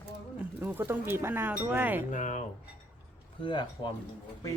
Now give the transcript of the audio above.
หนูก็ต้องบีบมะนาวด้วย มะนาว เพื่อความเป